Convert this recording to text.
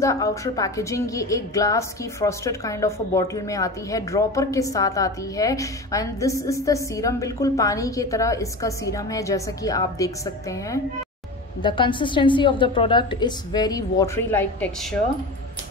The outer packaging, ये एक glass की frosted kind of a bottle में आती है, ड्रॉपर के साथ आती है। And this is the serum, बिल्कुल पानी की तरह इसका सीरम है जैसा कि आप देख सकते हैं। The consistency of the product is very watery like texture.